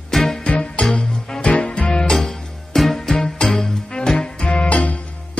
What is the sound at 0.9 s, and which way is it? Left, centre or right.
Music, left.